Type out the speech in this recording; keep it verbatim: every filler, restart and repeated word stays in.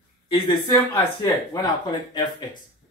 It's the same as here when I call it F X.